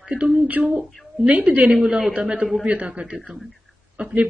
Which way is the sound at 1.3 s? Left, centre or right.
Right.